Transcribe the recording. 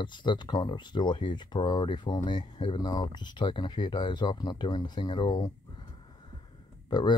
That's kind of still a huge priority for me, even though I've just taken a few days off not doing the thing at all. But